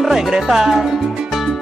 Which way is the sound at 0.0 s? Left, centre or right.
Centre.